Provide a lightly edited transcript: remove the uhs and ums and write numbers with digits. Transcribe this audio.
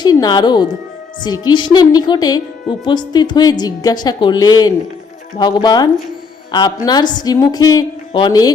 নারদ শ্রীকৃষ্ণের নিকটে উপস্থিত হয়ে জিজ্ঞাসা করলেন, ভগবান, আপনার শ্রীমুখে অনেক